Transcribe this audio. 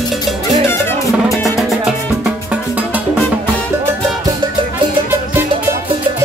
Con ella, no, no, con ella.